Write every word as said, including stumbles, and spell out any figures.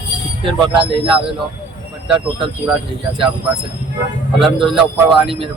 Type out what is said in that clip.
સિત્તેર બકરા લઈને આવેલો, બધા ટોટલ પૂરા થઈ ગયા છે આપણી પાસે. અલહમદુલિલ્લાહ, ઉપરવાળાની મહેરબાની.